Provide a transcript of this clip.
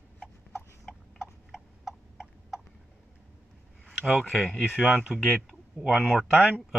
Okay, if you want to get one more time,